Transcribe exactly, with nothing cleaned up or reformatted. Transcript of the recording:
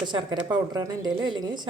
ഇപ്പോൾ ശർക്കര പൗഡറാണ് എന്റെ കയ്യിൽ, അല്ലെങ്കിൽ.